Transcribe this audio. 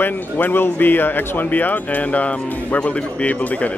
When will the X1 be out, and where will they be able to get it?